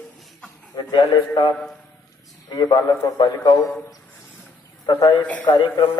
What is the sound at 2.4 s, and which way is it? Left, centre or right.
Speech, left.